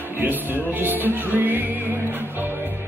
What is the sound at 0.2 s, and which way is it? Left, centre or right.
Music, right.